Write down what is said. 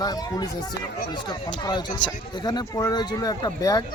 Police এসেছিল, পুলিশকে phone করা হয়েছিল। এখানে পড়ে রয়েছিল একটা ব্যাগ।